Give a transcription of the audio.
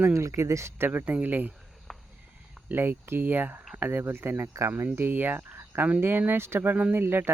നിങ്ങൾക്കിത് ഇഷ്ടപ്പെട്ടെങ്കിലേ ലൈക്ക് ചെയ്യുക, അതേപോലെ തന്നെ കമൻറ്റ് ചെയ്യുക. കമൻറ്റ് ചെയ്യാൻ ഇഷ്ടപ്പെടണമെന്നില്ല കേട്ടോ.